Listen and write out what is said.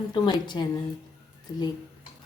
To my channel. ತುಲೆ.